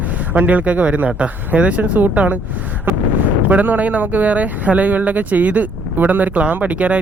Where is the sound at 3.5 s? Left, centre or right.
Right.